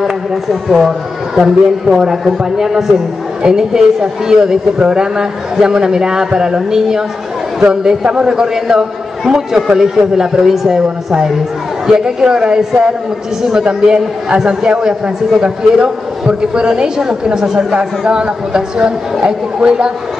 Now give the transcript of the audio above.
Gracias también por acompañarnos en este desafío de este programa Llama una mirada para los niños, donde estamos recorriendo muchos colegios de la provincia de Buenos Aires. Y acá quiero agradecer muchísimo también a Santiago y a Francisco Cafiero, porque fueron ellos los que nos acercaron a la fundación a esta escuela.